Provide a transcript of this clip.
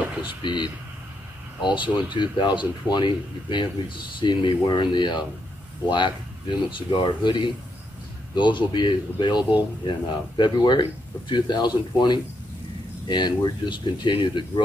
Up to speed. Also in 2020, you may have seen me wearing the black Doumitt Cigar hoodie. Those will be available in February of 2020, and we're just continue to grow.